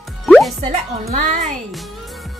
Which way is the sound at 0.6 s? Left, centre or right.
Right.